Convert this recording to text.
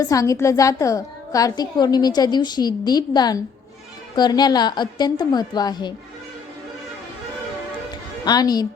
सांगितलं जातं, कार्तिक पौर्णिमेच्या दिवशी दीपदान करण्याला अत्यंत महत्त्व आहे आणि.